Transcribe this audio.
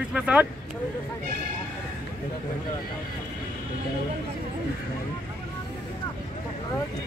बीच में से हट।